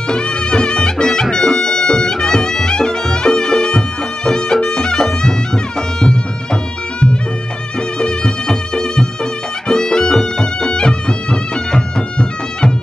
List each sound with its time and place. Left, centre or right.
0.1 s music: left